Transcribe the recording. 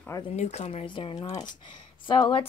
Are the newcomers during last. So let's